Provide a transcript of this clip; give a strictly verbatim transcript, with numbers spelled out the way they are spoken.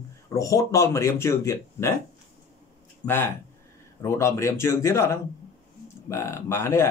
រហូតដល់ម្រាមជើងទៀតណា។ បាទ រហូតដល់ម្រាមជើងទៀតហ្នឹង បាទ បានទេ។